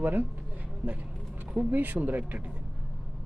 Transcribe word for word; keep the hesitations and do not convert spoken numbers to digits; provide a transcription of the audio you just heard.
পারেন। দেখেন, খুবই সুন্দর একটা ডিজাইন।